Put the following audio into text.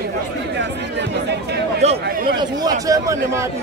Yo, you just watch your man, them.